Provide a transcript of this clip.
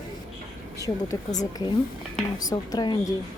Чоботи козаки. Ну, все в тренді.